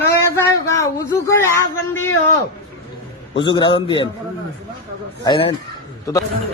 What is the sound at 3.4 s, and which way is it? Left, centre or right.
Speech, centre.